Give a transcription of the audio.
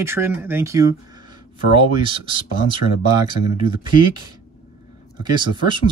Patron, thank you for always sponsoring a box. I'm going to do the peek. Okay, so the first one's